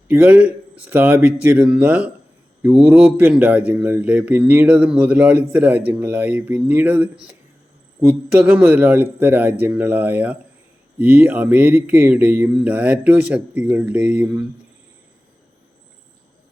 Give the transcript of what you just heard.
കൾ സ്ഥാപിച്ചിരുന്ന യൂറോപ്യൻ രാജ്യങ്ങളുടെ, പിന്നീടത് മുതലാളിത്ത രാജ്യങ്ങളായി, പിന്നീടത് കുത്തക മുതലാളിത്ത രാജ്യങ്ങളായ ഈ അമേരിക്കയുടെയും നാറ്റോ ശക്തികളുടെയും.